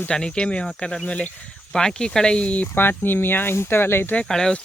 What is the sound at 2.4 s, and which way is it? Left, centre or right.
Speech, left.